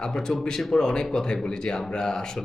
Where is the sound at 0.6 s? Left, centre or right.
Centre.